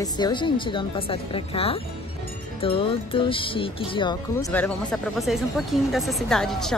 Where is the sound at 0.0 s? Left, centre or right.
Centre.